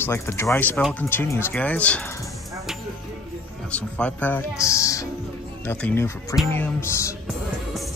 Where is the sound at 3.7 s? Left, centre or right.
Centre.